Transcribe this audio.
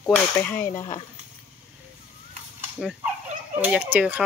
กล้วยไปให้นะคะ โอ้ อยากเจอเขา